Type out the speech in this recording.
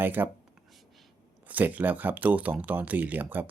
ครับ เสร็จแล้วครับตู้2ตอนสี่เหลี่ยมครับ